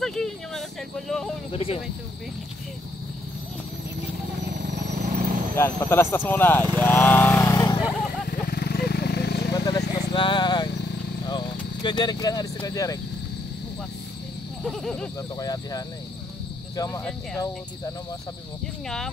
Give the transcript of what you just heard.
Sabihin yung ano, cellphone, lumahulog sa Tabi kayo. may tubig. Yan, patalastas muna. Yan. Patalastas lang. Oo. Kuya Derek, kailan alis si Kuya Derek? Bukas din. Tulog na to kay Ate Hana eh. Ikaw, tita, ano masabi mo? Yun nga,